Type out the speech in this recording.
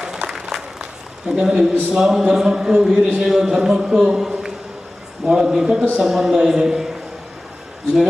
ಯಾಕಂದರೆ ಇಸ್ಲಾಂ ಧರ್ಮಕ್ಕೂ ವೀರಶೈವ ಧರ್ಮಕ್ಕೂ ಬಹಳ ನಿಕಟ ಸಂಬಂಧ ಇದೆ. ಜಗ.